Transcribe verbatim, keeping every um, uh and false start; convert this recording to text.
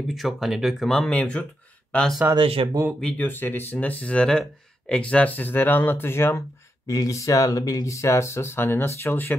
Birçok hani doküman mevcut. Ben sadece bu video serisinde sizlere egzersizleri anlatacağım. Bilgisayarlı, bilgisayarsız hani nasıl çalışabilir?